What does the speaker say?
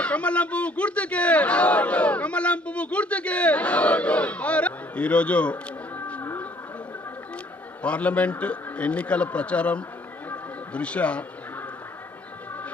కమలం పువ్వు గుర్తుకే, కమలం పువ్వు గుర్తుకే. ఈరోజు పార్లమెంట్ ఎన్నికల ప్రచారం దృష్ట్యా.